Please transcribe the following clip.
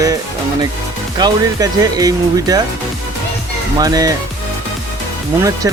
মানে কাউরির কাছে এই মুভিটা মানে মনে হচ্ছে।